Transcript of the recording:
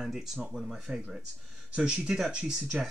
And it's not one of my favourites. So she did actually suggest.